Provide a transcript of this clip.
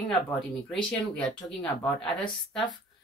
About immigration, we are talking about other stuff.